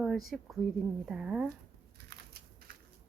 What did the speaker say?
19일입니다.